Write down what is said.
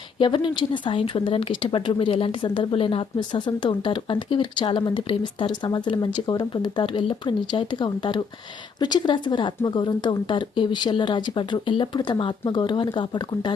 ఎవరి నుంచైనా సాయం పొందడానికి ఇష్టపడరు. మీరు ఎలాంటి సందర్భంలో ఆత్మవిశ్వాసంతో ఉంటారు. అందుకే వీరికి చాలా మంది ప్రేమిస్తారు. సమాజంలో మంచి గౌరవం పొందుతారు. ఎల్లప్పుడూ నిజాయితీగా ఉంటారు. వృశ్చిక రాశి వారు ఆత్మగౌరవంతో ఉంటారు. ఏ విషయాల్లో రాజీ పడరు. ఎల్లప్పుడూ తమ ఆత్మగౌరవాన్ని కాపాడుకుంటారు.